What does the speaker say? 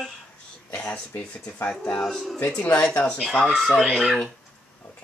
It has to be 55,000, 59,570. Okay.